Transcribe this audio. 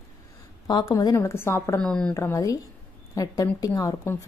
பார்க்கும்போதே நம்மளுக்கு சாப்பிடணுன்ற மாதிரி டெம்டிங்காக இருக்கும்.